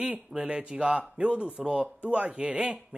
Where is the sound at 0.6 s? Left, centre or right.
Right.